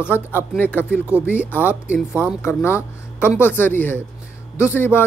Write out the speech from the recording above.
वक्त अपने कफील को भी आप इन्फॉर्म करना कंपलसरी है। दूसरी बात।